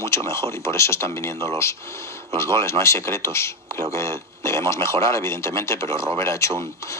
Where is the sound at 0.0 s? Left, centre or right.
Left.